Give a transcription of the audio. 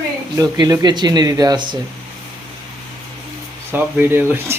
লুকিয়ে লুকিয়ে চিনি দিতে আসছে, সব ভিডিও করছি।